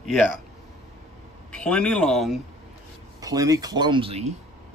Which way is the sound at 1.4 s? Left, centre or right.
Centre.